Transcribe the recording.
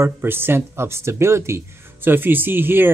Percent of stability. So if you see here,